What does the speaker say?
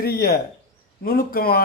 சிறிய நுணுக்கமான.